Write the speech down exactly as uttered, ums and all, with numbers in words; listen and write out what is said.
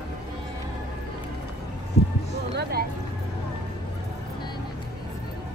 Oh, my bad.